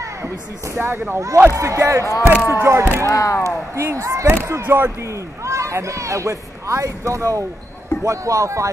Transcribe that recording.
And we see Saginaw once again, Spencer Jardine being Spencer Jardine. And with, I don't know what qualifies.